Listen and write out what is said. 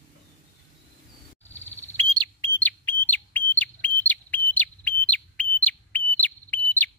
(no speech)